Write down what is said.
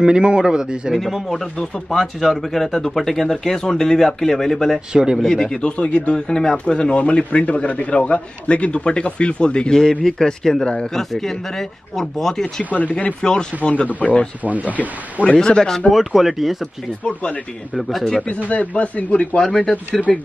Minimum order बता दीजिए sir. Minimum order दोस्तों 5000 रुपए का रहता है। दुपट्टे के अंदर cash on delivery आपके लिए अवेलेबल है। ये देखिए दोस्तों, ये देखने में आपको ऐसे नॉर्मली प्रिंट वगैरह दिख रहा होगा, लेकिन दुपट्टे का फील फॉल देखिए, ये भी क्रश के अंदर आएगा, क्रश के अंदर है और बहुत ही अच्छी क्वालिटी का, यानी प्योर शिफॉन का दुपट्टा है। शिफॉन का। ठीक है, और ये सब एक्सपोर्ट क्वालिटी है, सब चीजें एक्सपोर्ट क्वालिटी है, बिल्कुल सही अच्छी पीसेस है। बस इनको रिक्वायरमेंट है तो सिर्फ एक